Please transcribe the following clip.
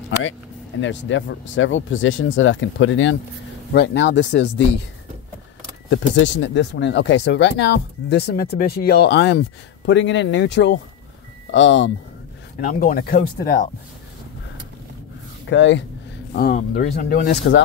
All right, and there's several positions that I can put it in. Right now, this is the position that this one in. Okay, so right now, this is Mitsubishi, y'all. I am putting it in neutral, and I'm going to coast it out. Okay, the reason I'm doing this because I